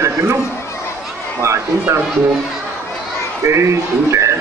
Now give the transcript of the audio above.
Là cái lúc mà chúng ta buộc cái tuổi trẻ.